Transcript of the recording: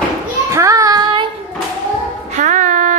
Hi! Hi!